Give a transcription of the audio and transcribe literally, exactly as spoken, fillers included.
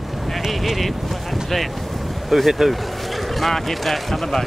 Now he hit it, that's it. Who hit who? Mark hit that other boat.